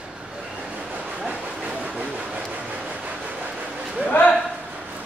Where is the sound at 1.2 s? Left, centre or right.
Right.